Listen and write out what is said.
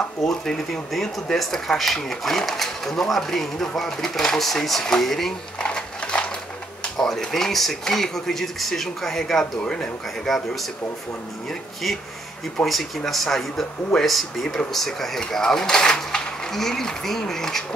Outra, ele veio dentro desta caixinha aqui. Eu não abri ainda, vou abrir para vocês verem. Olha, vem isso aqui, que eu acredito que seja um carregador, né? Um carregador, você põe um foninho aqui e põe isso aqui na saída USB para você carregá-lo. E ele vem, gente, com